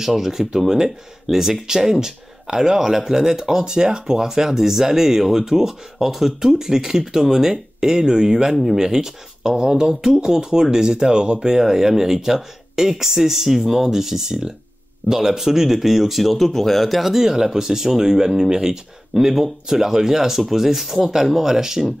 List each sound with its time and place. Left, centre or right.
0.0 s speech: centre
16.4 s speech: centre
17.1 s speech: centre